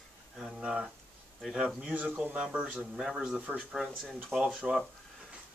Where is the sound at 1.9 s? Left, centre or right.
Centre.